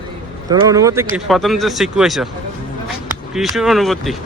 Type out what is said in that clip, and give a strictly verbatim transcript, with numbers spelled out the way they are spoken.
তোর অনুভূতি কি প্রথম যে সিকু আইছ, কিসের অনুভূতি?